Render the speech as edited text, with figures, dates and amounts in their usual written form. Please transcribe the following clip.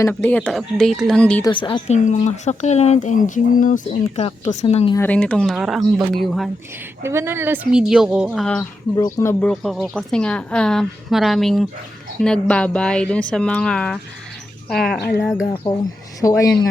Update update lang dito sa aking mga succulent and gymnos and cactus na nangyari nitong nakaraang bagyuhan. Di ba nung last video ko, broke na broke ako kasi nga maraming nagbabay dun sa mga alaga ko. So, ayun nga.